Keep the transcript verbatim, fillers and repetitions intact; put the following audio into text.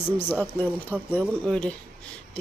Kızımızı aklayalım paklayalım öyle.